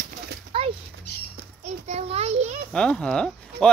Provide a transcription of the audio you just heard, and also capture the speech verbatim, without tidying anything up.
Oi. Então aí. Aham. Ó,